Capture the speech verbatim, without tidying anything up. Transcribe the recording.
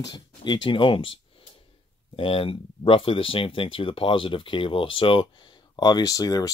eighteen ohms, and roughly the same thing through the positive cable. So obviously there was